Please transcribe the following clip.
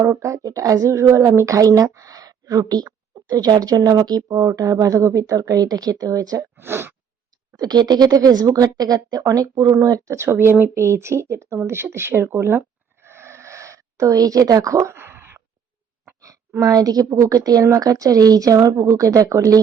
পরোটা, যেটা as usual আমি খাই না রুটি, তো যার জন্য আমাকে এই পরোটা আর বাঁধাকপির তরকারিটা খেতে হয়েছে। তো খেতে খেতে ফেসবুক ঘাঁটতে ঘাঁটতে অনেক পুরনো একটা ছবি আমি পেয়েছি, যেটা তোমাদের সাথে শেয়ার করলাম। তো এই যে দেখো, মা এদিকে পুকুকে তেল মাখাচ্ছে, আর এই যে আমার পুকুকে দেখো।